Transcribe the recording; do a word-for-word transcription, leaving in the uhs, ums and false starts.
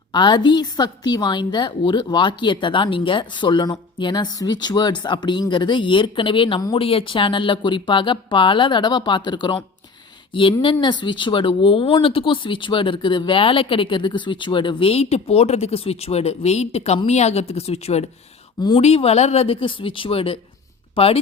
அதிசக்தி வாய்ந்த ஒரு வாக்கியத்தை தான் நீங்கள் சொல்லணும். ஏன்னா ஸ்விட்ச் வேர்ட்ஸ் அப்படிங்கிறது ஏற்கனவே நம்முடைய சேனலில் குறிப்பாக பல தடவை பார்த்துருக்குறோம். என்னென்ன ஸ்விட்ச் வேர்டு, ஒவ்வொன்றுத்துக்கும் ஸ்விட்ச் வேர்டு இருக்குது. வேலை கிடைக்கிறதுக்கு ஸ்விட்ச் வேர்டு, வெயிட் போடுறதுக்கு ஸ்விட்ச் வேர்டு, வெயிட் கம்மியாகிறதுக்கு ஸ்விட்ச் வேர்டு, முடி வளர்றதுக்கு ஸ்விட்ச் வேர்டு, படி.